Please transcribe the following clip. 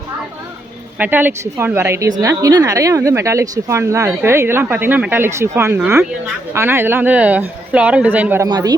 Metallic chiffon வெரைட்டிஸ்ங்க. இன்னும் நிறையா வந்து மெட்டாலிக் ஷிஃபான் தான் இருக்குது. இதெல்லாம் பார்த்தீங்கன்னா மெட்டாலிக் ஷிஃபான் தான். ஆனால் இதெல்லாம் வந்து ஃப்ளாரல் டிசைன் வர மாதிரி.